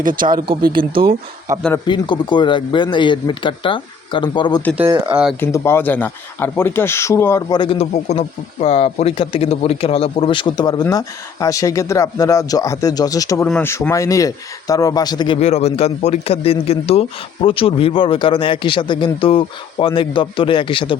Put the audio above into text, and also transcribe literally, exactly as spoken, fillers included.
থেকে চার কপি কিন্তু আপনারা প্রিন্ট কপি করে রাখবেন এই অ্যাডমিট কার্ডটা, কারণ পরবর্তীতে কিন্তু পাওয়া যায় না। আর পরীক্ষা শুরু হওয়ার পরে কিন্তু কোনো পরীক্ষার্থী কিন্তু পরীক্ষার হলে প্রবেশ করতে পারবেন না। আর সেই ক্ষেত্রে আপনারা হাতে যথেষ্ট পরিমাণ সময় নিয়ে তারপর বাসা থেকে বের হবেন, কারণ পরীক্ষার দিন কিন্তু প্রচুর ভিড় পড়বে, কারণ একই সাথে কিন্তু অনেক দপ্তরে একই সাথে।